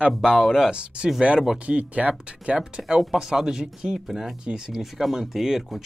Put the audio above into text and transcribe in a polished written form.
About us. Esse verbo aqui, kept, kept é o passado de keep, né? Que significa manter,